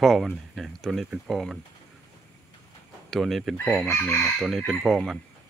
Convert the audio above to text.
พ่อมันนี่ตัวนี้เป็นพ่อมัน ตัวนี้เป็นพ่อมันนี่นะตัวนี้เป็นพ่อมัน